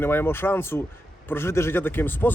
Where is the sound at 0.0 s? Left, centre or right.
Centre.